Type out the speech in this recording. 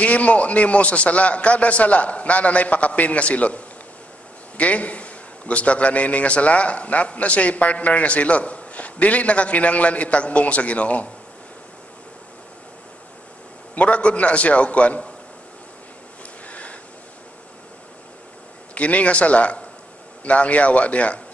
Himo nimo sa sala, kada sala naa nay pakapin nga silot. Okay? Gusto ka nini nga sala, naa na siya partner nga silot. Dili nakakinanglan itagbong sa Ginoo. Muragod na siya og kuan. Kini nga sala na ang yawa diha.